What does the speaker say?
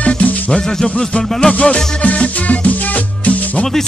Estación Plus Palmalocos. ¿Cómo dice?